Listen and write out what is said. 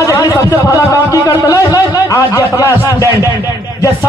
जखनी सबसे पहला काम की करतलै, आज जितना स्टूडेंट जे सब।